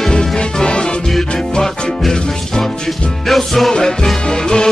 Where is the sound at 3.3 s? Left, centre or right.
Centre.